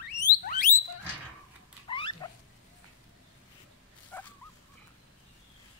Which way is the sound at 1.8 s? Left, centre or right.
Centre.